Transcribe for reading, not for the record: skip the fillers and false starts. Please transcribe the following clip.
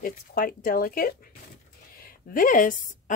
It's quite delicate. This